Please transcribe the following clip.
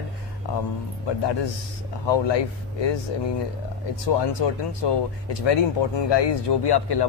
But that is how life is. I mean, it's so uncertain. So it's very important, guys, जो भी आपके love